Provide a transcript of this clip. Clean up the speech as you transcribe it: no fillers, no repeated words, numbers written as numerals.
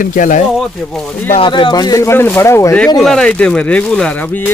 क्या लाए? बहुत है, बहुत। बाप रे, बंडल बंडल भरा हुआ है। रेगुलर आइटम है, रेगुलर। अभी।